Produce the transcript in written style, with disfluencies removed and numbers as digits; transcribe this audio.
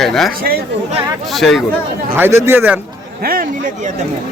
না সেই গরু ভাইদের দিয়ে দেন। হ্যাঁ, নিলে দিয়ে দেবো।